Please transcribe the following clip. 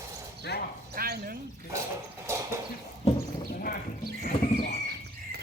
Hai nưng.